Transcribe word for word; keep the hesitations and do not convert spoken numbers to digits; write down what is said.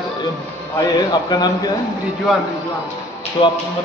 आइए, आपका नाम क्या है? रिजवान। रिजवान। तो आप।